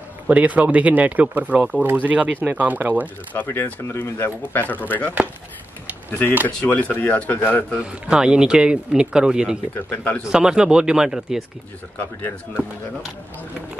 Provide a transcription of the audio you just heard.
और ये फ्रॉक देखिए, नेट के ऊपर फ्रॉक और होजरी का भी इसमें काम करा हुआ है। जी सर, काफ़ी डिजाइन इसके अंदर भी मिल जाएगा आपको 65 रुपये का। जैसे ये कच्छी वाली सर, ये आजकल ज़्यादातर। हाँ, ये नीचे निक्कर और ये देखिए 45 समर्स में बहुत डिमांड रहती है इसकी। जी सर, काफ़ी डिजाइन इसके अंदर मिल जाएगा।